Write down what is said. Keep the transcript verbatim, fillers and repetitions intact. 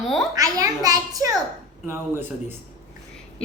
I am Dachu. நான் உங்கள் சதீஷ்.